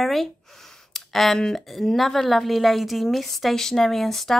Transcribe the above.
Another lovely lady, Miss Stationery and Stuff.